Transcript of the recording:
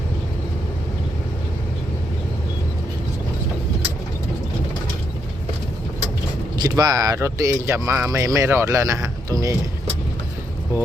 คิดว่ารถตัวเองจะมาไม่รอดแล้วนะฮะ ตรงนี้